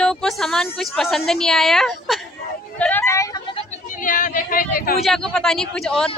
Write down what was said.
लोगों को सामान कुछ पसंद नहीं आया। पूजा को पता नहीं कुछ और।